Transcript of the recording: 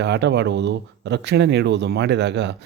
ಆಟವಾಡುವುದು, ರಕ್ಷಣೆ ನೀಡುವುದು ಮಾಡಿದಾಗ.